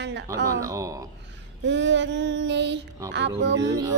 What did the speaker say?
ឲ្យបានល្អ រឿងនេះ អប់រំយើង។